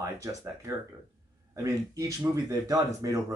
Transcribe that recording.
just that character. I mean, each movie they've done has made over